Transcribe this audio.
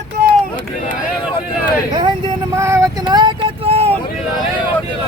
బెహంజీన్ మాయావతి నాయకత్వం.